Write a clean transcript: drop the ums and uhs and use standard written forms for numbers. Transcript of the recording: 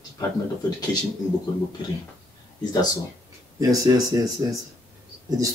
Department of Education in Bokone Bophirima. Is that so? Yes. It is.